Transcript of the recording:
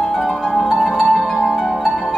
(no speech)